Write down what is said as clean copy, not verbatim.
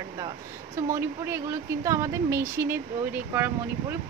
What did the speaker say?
দেওয়া। সো মণিপুরি এগুলো কিন্তু আমাদের মেশিনে তৈরি করা মণিপুরি।